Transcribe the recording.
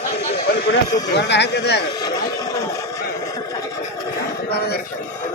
वरडा आहे का?